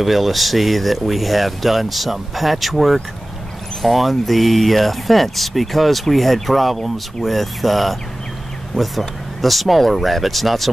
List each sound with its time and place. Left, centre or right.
0.0 s speech: centre